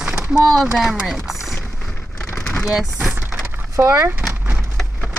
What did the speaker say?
Mall of Emirates. Yes. 4.